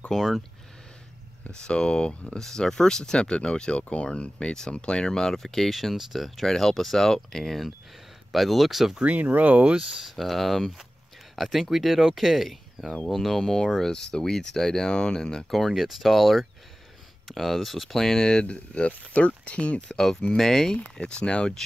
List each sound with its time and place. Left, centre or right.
0.1 s speech: centre
1.5 s speech: left
3.2 s speech: left
5.3 s speech: centre
9.0 s speech: right
10.0 s speech: centre
15.7 s speech: centre
17.9 s speech: centre
18.9 s speech: left
19.9 s speech: centre
20.7 s speech: left